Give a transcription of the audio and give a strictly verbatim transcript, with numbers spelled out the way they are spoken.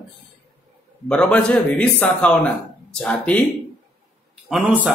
બરોબર છે? વિવિધ શાખાઓના જાતિ અનુસાર.